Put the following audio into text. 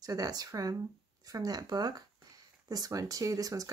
So that's from that book. This one too. This one's got